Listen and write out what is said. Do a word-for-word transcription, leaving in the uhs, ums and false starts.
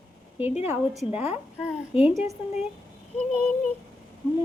ఏంటిది, ఆవు వచ్చిందా? ఏం చేస్తుంది? అమ్మో.